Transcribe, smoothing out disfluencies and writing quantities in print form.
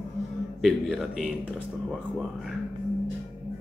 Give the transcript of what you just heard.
E lui era dentro a sta roba qua.